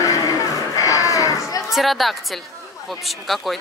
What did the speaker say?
Птеродактиль, в общем, какой.